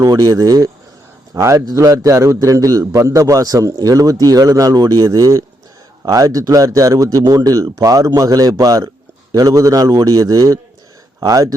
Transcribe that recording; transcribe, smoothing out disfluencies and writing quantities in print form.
ஓடியது. 1962இல் பந்தபாசம் 77 நாள் ஓடியது. 1963இல் பார் மகளே பார் 70 நாள் ஓடியது.